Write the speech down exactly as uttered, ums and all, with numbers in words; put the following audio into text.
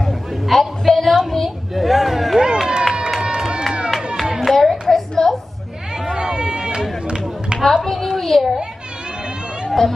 Akpe na mi. Merry Christmas. Happy New Year.